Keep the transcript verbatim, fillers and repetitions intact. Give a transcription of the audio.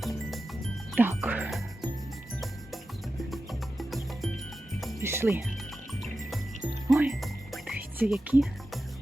Так. Пішли. Ой, подивіться, які.